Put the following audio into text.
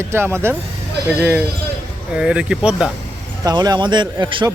এটা আমাদের এই যে এটা কি পদ্মা, তাহলে আমাদের 100।